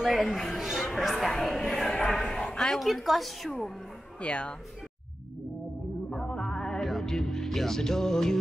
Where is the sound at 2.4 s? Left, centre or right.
Centre.